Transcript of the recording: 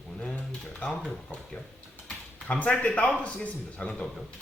이거는 제가 따옴표로 바꿔볼게요. 감쌀 때 따옴표 쓰겠습니다. 작은 따옴표.